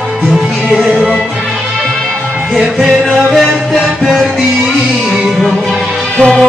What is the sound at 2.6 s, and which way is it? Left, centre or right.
Music, centre.